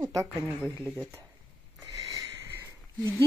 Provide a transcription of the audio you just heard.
Вот так они выглядят.